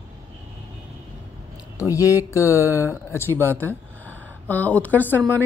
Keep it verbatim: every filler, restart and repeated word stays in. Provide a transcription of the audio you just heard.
तो ये एक अच्छी बात है। उत्कर्ष शर्मा ने।